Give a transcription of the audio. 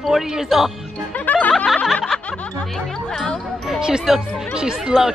40 years old. They can tell. She's slow.